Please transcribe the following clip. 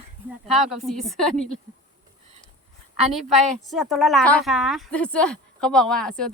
เข้ากับสีเสื้อนี่เลย อันนี้ไป เสื้อตัวละล้านนะคะ เสื้อเขาบอกว่าเสื้อ